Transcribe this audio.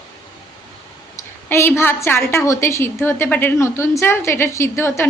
এই ভাত চালটা হতে সিদ্ধ হতে পারে, এটা নতুন চাল তো, এটা সিদ্ধ হতে।